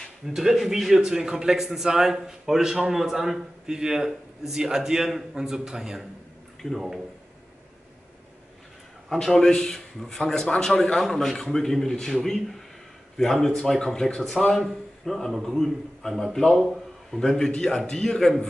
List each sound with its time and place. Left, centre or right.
0.3 s a man's voice: centre
6.6 s a man's voice: centre
9.1 s a man's voice: centre
16.5 s a man's voice: centre
17.1 s a man's voice: centre